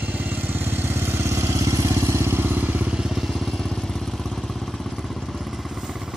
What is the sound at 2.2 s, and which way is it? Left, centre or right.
Vehicle, right.